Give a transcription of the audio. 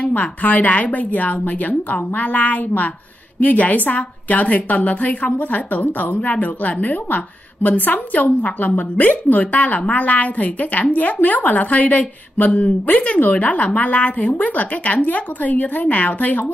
Mà thời đại bây giờ mà vẫn còn Malai mà như vậy sao? Trời, thiệt tình là Thi không có thể tưởng tượng ra được là nếu mà mình sống chung hoặc là mình biết người ta là Malai thì cái cảm giác, nếu mà là Thi đi, mình biết cái người đó là Malai thì không biết là cái cảm giác của Thi như thế nào. Thi không.